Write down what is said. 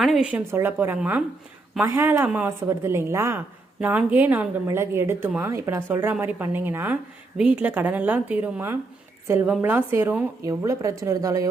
விஷயம் சொல்ல போகிறாங்கம்மா. மகாளய அமாவாசை வருது இல்லைங்களா? 4 மிளகு எடுத்துமா இப்போ நான் சொல்கிற மாதிரி பண்ணிங்கன்னா வீட்டில் கடனெல்லாம் தீருமா, செல்வம்லாம் சேரும். எவ்வளோ பிரச்சனை இருந்தாலும்.